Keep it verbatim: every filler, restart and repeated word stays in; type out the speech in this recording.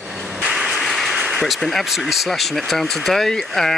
Well, it's been absolutely slashing it down today.